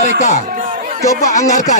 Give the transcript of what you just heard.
Mereka coba anggarkan.